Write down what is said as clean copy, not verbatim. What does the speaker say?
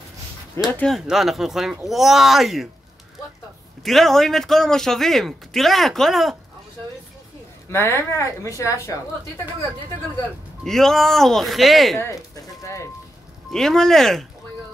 תראה, תראה. לא, אנחנו יכולים. וואי! תראה, רואים את כל המושבים! תראה, המושבים שרופים. מעניין מי שהיה שם. בוא, תראה את הגלגל, תראה את הגלגל. יואו, אחי! תסתכל את האש. אימא'לה!